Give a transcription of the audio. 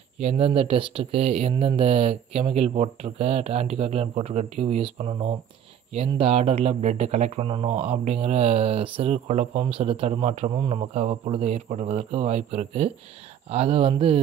எந்தெந்த டெஸ்ட்டுக்கு எந்தெந்த கெமிக்கல் போட்டிருக்க, ஆன்டிகோகுலண்ட் போட்டிருக்க டியூப் யூஸ் பண்ணணும், எந்த ஆர்டரில் ப்ளட்டு கலெக்ட் பண்ணணும் அப்படிங்கிற சிறு குழப்பமும் சிறு தடுமாற்றமும் நமக்கு அவ்வப்பொழுது ஏற்படுவதற்கு வாய்ப்பு இருக்குது. அதை வந்து.